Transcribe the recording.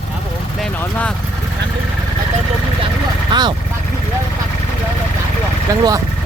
ครับผม แน่นอนมาก คันนึงไปเติมลมอยู่ยางรั่ว อ้าว ตัดที่แล้วตัดที่แล้วเรายางรั่ว ยังรัว